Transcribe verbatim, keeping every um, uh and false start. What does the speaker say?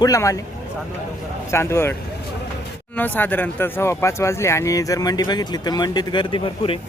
कुठला माल आहे? चांदवड. नो, साधारणतः सव्वा पाच वाजले आणि जर मंडी बघितली तर मंडीत गर्दी भरपूर आहे.